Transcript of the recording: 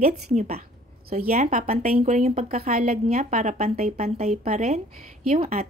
Gets nyo ba? So, yan, papantayin ko lang yung pagkakalag niya para pantay-pantay pa rin yung ating